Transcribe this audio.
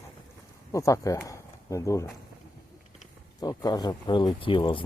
Ну таке, не дуже. То, каже, прилетіло.